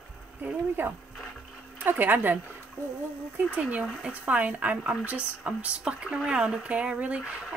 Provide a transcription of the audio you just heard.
Okay, there we go. Okay, I'm done. We'll continue. It's fine. I'm just fucking around, okay? I really